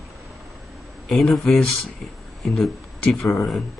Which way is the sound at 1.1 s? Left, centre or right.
Centre.